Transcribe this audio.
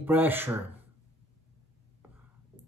Pressure.